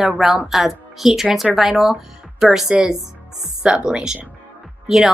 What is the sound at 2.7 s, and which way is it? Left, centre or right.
Speech, right.